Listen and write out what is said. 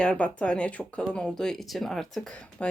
Diğer battaniye çok kalın olduğu için artık.